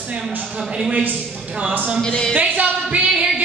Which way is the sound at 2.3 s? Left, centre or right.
Right.